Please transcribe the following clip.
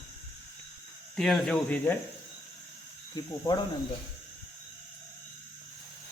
તેલ જેવું થઈ જાય. ટીપું પાડો ને અંદર.